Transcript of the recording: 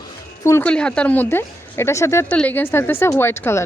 ফুলকলি হাতার মধ্যে। এটার সাথে একটা লেগিংস থাকতেছে হোয়াইট কালার।